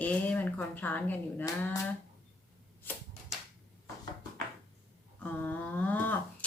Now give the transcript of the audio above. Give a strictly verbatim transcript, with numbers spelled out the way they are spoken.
อ๊ะมัน contrast กันอยู่นะ อ๋อ